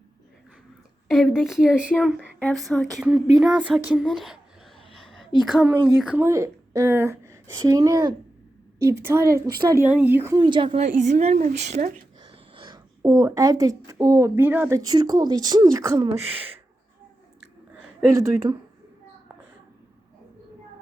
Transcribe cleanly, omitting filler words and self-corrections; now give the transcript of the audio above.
Evdeki yaşayan ev sakin, bina sakinleri yıkımı şeyini iptal etmişler. Yani yıkmayacaklar, izin vermemişler. O evde, o binada çürük olduğu için yıkılmış. Öyle duydum.